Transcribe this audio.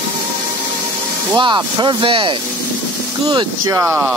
哇，perfect，good job。